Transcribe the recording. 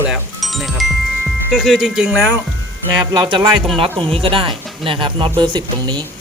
แล้วนะครับ ก็คือจริงๆแล้วนะครับเราจะไล่ตรงน็อตตรงนี้ก็ได้นะครับน็อตเบอร์10ตรงนี้